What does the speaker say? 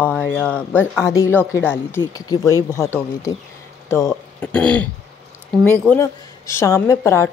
और बस आधी लौकी डाली थी क्योंकि वही बहुत हो गई थी। तो मेरे को ना शाम में पराठों।